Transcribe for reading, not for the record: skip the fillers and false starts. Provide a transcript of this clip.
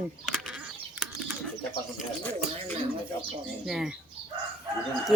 ไปจับฟังคนแรก น่ะ